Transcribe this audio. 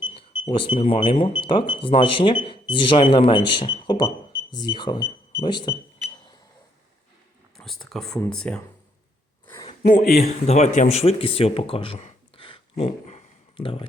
Ось ми маємо, так, значення. З'їжджаємо на менше. Хопа, з'їхали. Бачите? Ось така функція. Ну і давайте я вам швидкість його покажу. Ну, давайте.